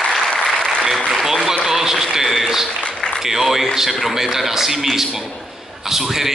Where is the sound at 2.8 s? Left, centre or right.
Left.